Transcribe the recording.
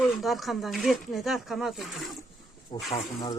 Koyun da arkamdan gitmedi, arkama durdu. O salkımlar.